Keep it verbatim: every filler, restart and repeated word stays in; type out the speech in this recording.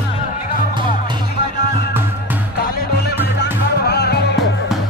काले डोले मैदान।